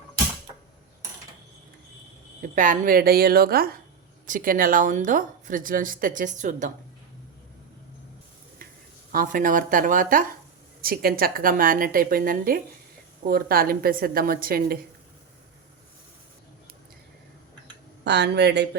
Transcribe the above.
ఈ pan వేడయ్యేలోగా chicken ఎలా ఉందో ఫ్రిడ్జ్లోంచి తెచ్చేసి చూద్దాం. Half an hour తర్వాత చికెన్ చక్కగా మ్యారినేట్ అయిపోయిందండి. కూర తాలింపేసేద్దాం, వచ్చేయండి. పాన్ వేడైపోయింది.